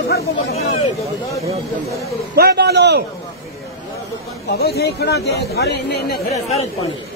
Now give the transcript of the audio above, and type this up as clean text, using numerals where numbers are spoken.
کوئی بالو۔ بابا، اتھے کھڑا کے گھر، انہیں گھر سارے پاݨی۔